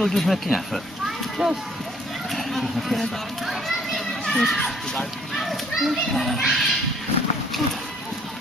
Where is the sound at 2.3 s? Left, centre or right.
Centre.